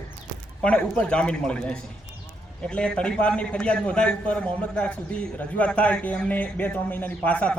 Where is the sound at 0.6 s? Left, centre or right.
Centre.